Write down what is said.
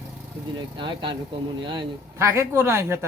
বুঝলি, আর কান কমনি আয়। থাকে কোন হেতা?